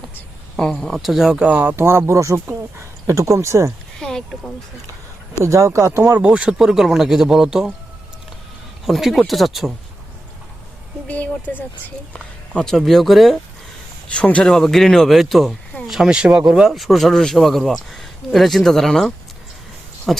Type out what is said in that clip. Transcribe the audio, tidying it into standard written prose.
ও আচ্ছা, যাই হোক, তোমার আব্বুর অসুখ একটু কমছে? হ্যাঁ, একটু কমছে। তো যাই হোক, তোমার ভবিষ্যৎ পরিকল্পনা কি যে বলো তো, এখন কি করতে চাচ্ছ? বিয়ে করতে চাচ্ছি। আচ্ছা, বিয়ে করে সংসারে হবে, গৃহিণী হবে, এই তো? হ্যাঁ। স্বামীর সেবা করবা, শ্বশুর শাশুড়ির সেবা করবা, এটা চিন্তাধারা না? আচ্ছা।